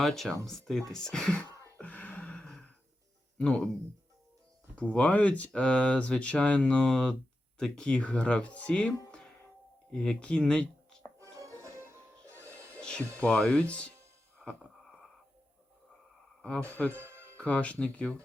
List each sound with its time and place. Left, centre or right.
0.0 s speech: centre
1.8 s a sound: centre
3.3 s speech: centre
4.7 s speech: centre
11.2 s music: right
12.8 s speech: centre
14.3 s a sound: centre
16.4 s speech: centre
16.9 s music: right
17.3 s speech: centre